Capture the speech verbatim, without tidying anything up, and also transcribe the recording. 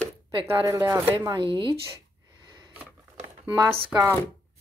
pe care le avem aici. Masca.